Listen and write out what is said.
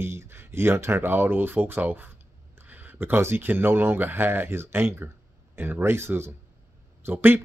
He done turned all those folks off because he can no longer hide his anger and racism. So people.